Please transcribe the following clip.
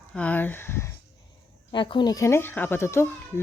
আর এখন এখানে আপাতত।